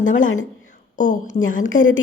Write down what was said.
വന്നവളാണ്. ഓ, ഞാൻ കരുതി.